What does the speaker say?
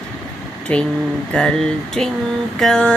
Twinkle, twinkle.